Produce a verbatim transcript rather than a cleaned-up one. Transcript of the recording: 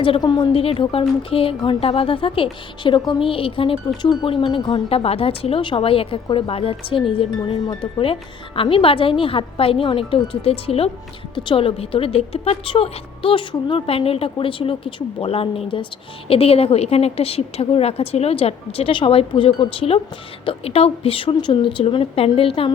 যেরকম মন্দিরে ঢোকার মুখে ঘন্টা বাঁধা থাকে, সেরকমই এখানে প্রচুর পরিমাণে ঘন্টা বাঁধা ছিল। সবাই এক এক করে বাজাচ্ছে নিজের মনের মতো করে। আমি বাজাইনি, হাত পাইনি, অনেকটা উঁচুতে ছিল। তো চলো ভেতরে দেখতে পাচ্ছ এত সুন্দর প্যান্ডেলটা করেছিল, কিছু বলার নেই জাস্ট। এদিকে দেখো এখানে একটা শিব ঠাকুর রাখা ছিল, যা যেটা সবাই পুজো করছিল। তো এটাও ভীষণ সুন্দর ছিল, মানে প্যান্ডেলটা আমরা।